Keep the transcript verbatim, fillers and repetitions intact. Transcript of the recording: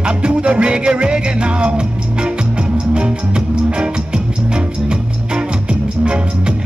I do the reggae, reggae now.